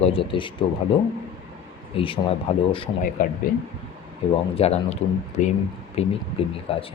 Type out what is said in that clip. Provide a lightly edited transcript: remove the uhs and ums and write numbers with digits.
যথেষ্ট ভালো। এই সময় ভালো সময় কাটবে এবং যারা নতুন প্রেমিক প্রেমিকা আছে।